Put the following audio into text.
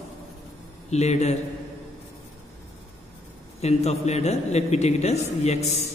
ladder. Length of ladder, let me take it as x.